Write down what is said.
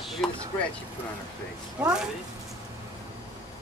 Look at the scratch you put on her face. What?